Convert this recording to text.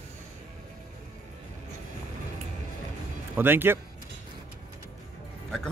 Wat denk je? Lekker.